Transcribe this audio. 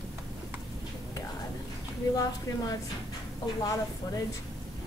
God. We lost pretty much a lot of footage.